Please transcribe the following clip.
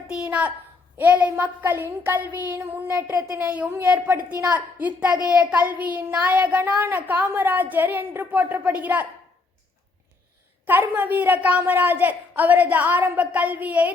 ஏற்படுத்தினார். ஏழை மக்களின் கல்வியின் முன்னேற்றத்தினையும் ஏற்படுத்தினார். இத்தகைய கல்வியின் நாயகனான காமராஜர் என்று போற்றப்படுகிறார். கர்ம வீர காமராஜர் அவரது ஆரம்ப கல்வியை